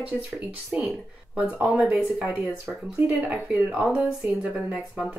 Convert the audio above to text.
Sketches for each scene. Once all my basic ideas were completed, I created all those scenes over the next month.